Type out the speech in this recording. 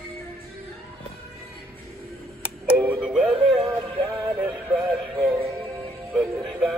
Oh, the weather outside is frightful, but the